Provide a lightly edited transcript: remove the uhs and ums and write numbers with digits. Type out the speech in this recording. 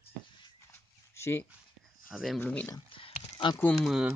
Și avem lumină. Acum.